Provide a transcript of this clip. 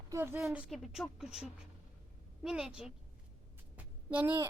Gördüğünüz gibi çok küçük. Minicik. Yani.